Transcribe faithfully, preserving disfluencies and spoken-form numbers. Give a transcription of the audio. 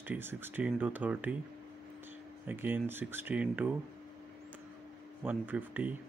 sixty into thirty, again sixty into one fifty.